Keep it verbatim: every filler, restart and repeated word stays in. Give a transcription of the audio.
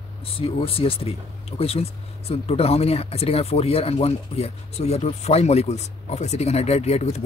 C O C H three. Okay students, so total how many acetic anhydride? Four here and one here. So you have to five molecules of acetic anhydride react with.